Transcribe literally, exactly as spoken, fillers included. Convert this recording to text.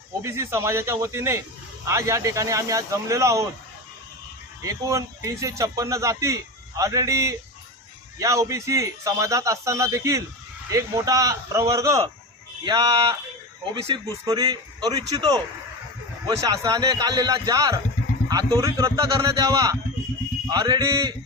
OBC समाजाच्या वतीने आज या ठिकाणी आम्ही आज जमलेलो आहोत. एकूण तीनशे छप्पन्न जाती ऑलरेडी या ओबीसी समाजात असताना देखील एक मोठा प्रवर्ग या ओबीसीत घुसखोरी करू इच्छितो व शासनाने काढलेला जार हा त्वरित रद्द करण्यात यावा. ऑलरेडी.